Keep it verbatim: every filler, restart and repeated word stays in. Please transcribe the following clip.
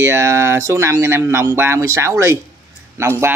Số năm anh em, nòng ba mươi sáu ly, nòng ba.